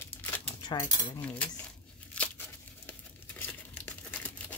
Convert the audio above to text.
I'll try to anyways.